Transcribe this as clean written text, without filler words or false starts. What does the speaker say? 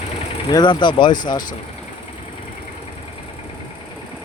Vedanta boys hostel.